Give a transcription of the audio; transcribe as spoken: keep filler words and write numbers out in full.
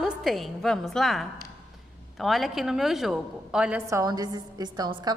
Têm. Vamos lá? Então, olha aqui no meu jogo. Olha só onde estão os cavalos.